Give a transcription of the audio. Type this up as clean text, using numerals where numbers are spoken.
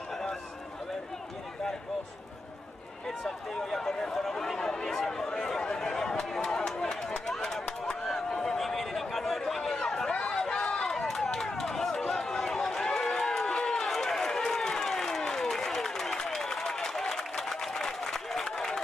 A ver, viene Tarcos. El salteo y a correr con Agustín Cortés, y a correr, y a correr, y a correr, y a correr, y a correr, y viene Nicanor, y viene Tarcos.